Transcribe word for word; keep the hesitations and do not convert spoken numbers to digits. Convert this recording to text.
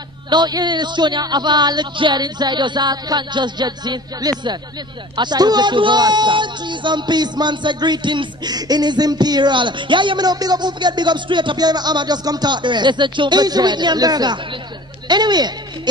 Now here is Junior of all the dread inside us, all conscious dread scene. Listen. I tell you to Cheese and peace, man, say greetings in his imperial. Yeah, you know, big up, don't forget, big up straight up. Yeah, I'ma just come talk to it. Listen, Easy with me and burger. Anyway.